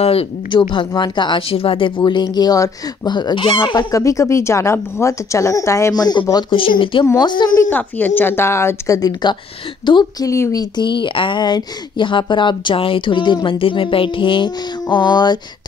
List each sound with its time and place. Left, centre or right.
0.5 s speech: left
2.2 s fowl: left
3.9 s a woman's voice: left
5.9 s fowl: left
6.5 s a woman's voice: left
7.2 s speech: left
7.7 s a woman's voice: left
9.9 s a woman's voice: left
10.2 s speech: left
10.6 s a woman's voice: left